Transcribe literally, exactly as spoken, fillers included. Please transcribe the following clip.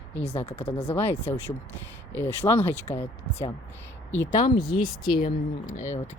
Я не знаю, как это называется, в общем, е, шлангочка ця. І там є.